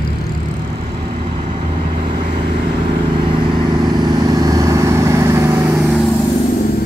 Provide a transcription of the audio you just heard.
(no speech)